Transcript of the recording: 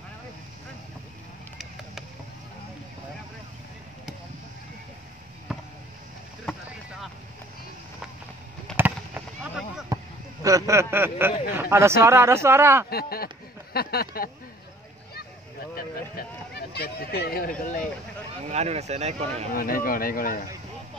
Ada suara, ada suara. Anu, saya naik kok. Oh, naik kok, naik kok, ya.